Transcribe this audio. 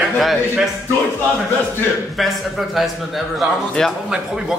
Geil. Deutschland best Gym. Best Advertisement ever. Da haben wir uns getroffen bei Promi.